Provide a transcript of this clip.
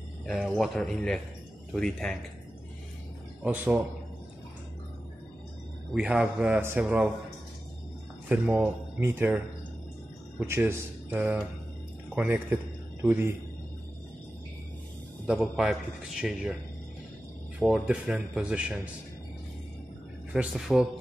water inlet to the tank. Also, we have several thermometer which is connected to the double pipe heat exchanger for different positions. First of all,